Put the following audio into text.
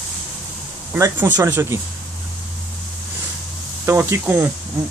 Como é que funciona isso aqui? Então aqui com